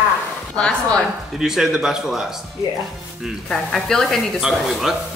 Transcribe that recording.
Last one. Did you save the best for last? Yeah. Okay, I feel like I need to switch. Oh, can we look?